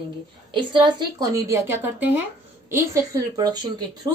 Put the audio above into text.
इस तरह से कोनिडिया क्या करते हैं, एसेक्सुअल रिप्रोडक्शन के थ्रू।